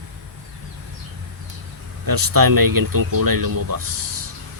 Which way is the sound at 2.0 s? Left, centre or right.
Right.